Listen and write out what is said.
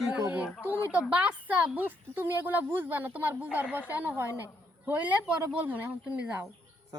কি কব? তুমি তো বাচ্চা, তুমি এগুলা বুঝবা না, তোমার বুঝার বয়স এখনো হয় নাই, হইলে পরে বলবো না, এখন তুমি যাও।